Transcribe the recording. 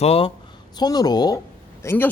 손으로 당겨.